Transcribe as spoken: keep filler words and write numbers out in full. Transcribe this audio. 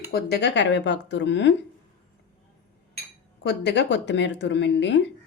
కొద్దిగా కరివేపాకు తురుము, కొద్దిగా కొత్తిమీర తురుమండి.